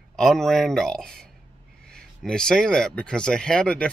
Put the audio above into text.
On Randolph. And they say that because they had a